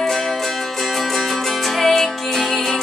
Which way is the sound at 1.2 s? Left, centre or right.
Centre.